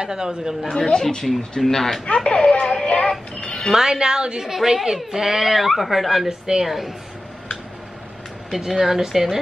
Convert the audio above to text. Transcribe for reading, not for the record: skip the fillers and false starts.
I thought that was a good analogy. Your teachings do not. My analogies break it down for her to understand. Did you not understand it?